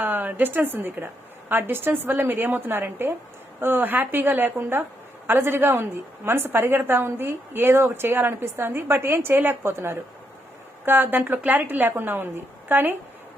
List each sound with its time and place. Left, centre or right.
0.0 s a woman's voice: right